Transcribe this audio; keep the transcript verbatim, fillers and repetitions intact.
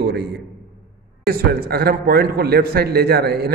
हो रही है। स्टूडेंट्स, अगर हम पॉइंट को लेफ्ट साइड ले जा रहे हैं।